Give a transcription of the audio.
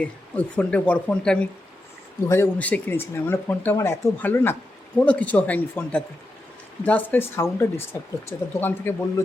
ওই ফোনটা, বড় ফোনটা আমি 2019-এ কিনেছিলাম। মানে ফোনটা আমার এত ভালো না, কোনো কিছু হয়নি ফোনটাতে, জাস্ট খালি সাউন্ডটা ডিস্টার্ব করছে। তো দোকান থেকে বললো।